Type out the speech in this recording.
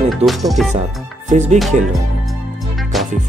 अपने दोस्तों के साथ फ्रिस्बी खेल रहा है। काफी।